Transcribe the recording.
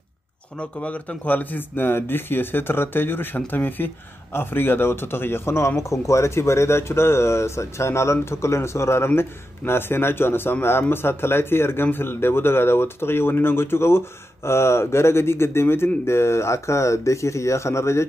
Kun akkuma agartan qualityn dish kiyya set irratti jiru 54 gaa, daawwattoota kiyya. Kunoo amma kun quality bareedaa jechuudha. Chaanaalonni tokko illee osoo hin raaramne naa seenaa jechuudha. Amma saatalaayitii ergan filadhee booda gaa, daawwattoota kiyya, wanni nan gochuu qabu gara gadii gaddeemeetiin akka deckii kiyyaa kanarra jechuudha.